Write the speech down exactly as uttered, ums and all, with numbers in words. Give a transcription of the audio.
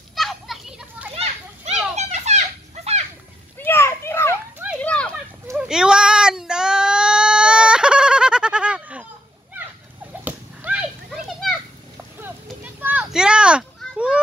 Iwan! Ah! Tira!